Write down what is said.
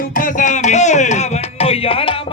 சாமி அவன் ஒய்யாரமா.